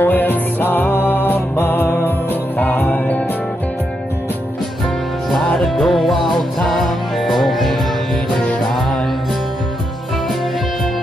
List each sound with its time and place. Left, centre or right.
0.0 s music: left
5.6 s music: centre